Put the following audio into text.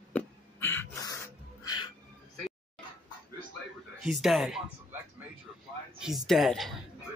He's dead. He's dead.